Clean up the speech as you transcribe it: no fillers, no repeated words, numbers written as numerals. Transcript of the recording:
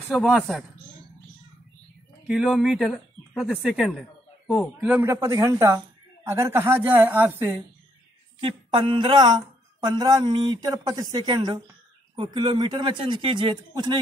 162 kilometre प्रति second को kilometre प्रति घंटा अगर कहा जाए आपसे कि 15 मीटर प्रति सेकंड को किलोमीटर में चेंज कीजिए तो कुछ नहीं।